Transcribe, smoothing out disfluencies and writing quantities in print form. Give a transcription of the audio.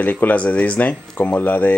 Películas de Disney, como la de